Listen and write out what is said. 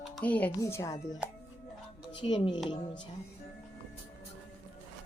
ငရညှိချသေးရှိရမြေညှိချ။